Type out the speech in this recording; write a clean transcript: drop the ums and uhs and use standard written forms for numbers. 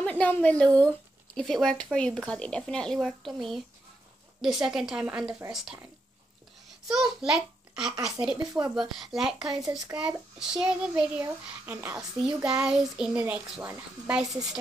Comment down below if it worked for you, because it definitely worked for me the second time and the first time. So, like I said it before, but like, comment, subscribe, share the video, and I'll see you guys in the next one. Bye, sister.